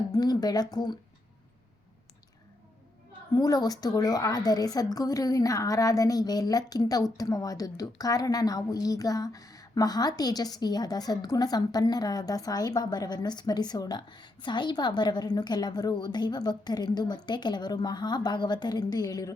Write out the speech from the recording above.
ಅಗ್ನಿ, ಬೆಳಕು ಮೂಲವಸ್ತುಗಳು. ಆದರೆ ಸದ್ಗುರುವಿನ ಆರಾಧನೆ ಇವೆಲ್ಲಕ್ಕಿಂತ ಉತ್ತಮವಾದದ್ದು. ಕಾರಣ ನಾವು ಈಗ ಮಹಾತೇಜಸ್ವಿಯಾದ ಸದ್ಗುಣ ಸಂಪನ್ನರಾದ ಸಾಯಿಬಾಬಾರವರನ್ನು ಸ್ಮರಿಸೋಣ. ಸಾಯಿಬಾಬಾರವರನ್ನು ಕೆಲವರು ದೈವಭಕ್ತರೆಂದು ಮತ್ತೆ ಕೆಲವರು ಮಹಾಭಾಗವತರೆಂದು.